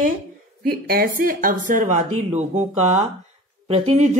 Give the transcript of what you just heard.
कि ऐसे अवसरवादी लोगों का प्रतिनिधित्व।